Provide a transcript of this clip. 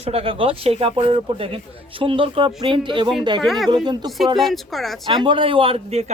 টাকা গজ। সেই কাপড়ের উপর দেখেন সুন্দর করে প্রিন্ট এবং দেখেন এগুলো কিন্তু পুরোটা এমব্রয়ডারি ওয়ার্ক দিয়ে।